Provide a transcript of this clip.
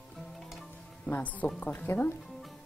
مع السكر كده.